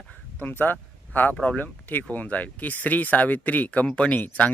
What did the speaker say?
तुमचा हा प्रॉब्लेम ठीक होऊन जाईल. की श्री सावित्री कंपनी चांगली.